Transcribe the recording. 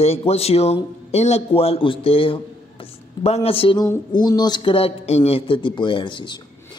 Ecuación en la cual ustedes van a ser unos crack en este tipo de ejercicio.